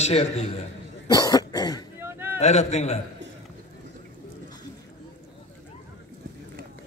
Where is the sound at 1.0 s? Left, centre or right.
Centre.